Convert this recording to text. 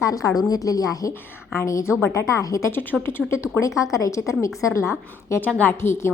साल काढून घेतलेली आहे आणि जो बटाटा आहे त्याचे छोटे छोटे तुकडे का करायचे, तर मिक्सरला याच्या गाठी किंवा